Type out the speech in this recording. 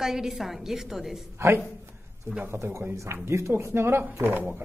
ゆりさん、ギフトです。はい。それでは片岡ゆりさんのギフトを聞きながら、今日はお別れ。